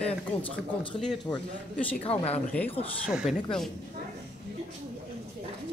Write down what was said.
Gecontroleerd wordt. Dus ik hou me aan de regels, zo ben ik wel.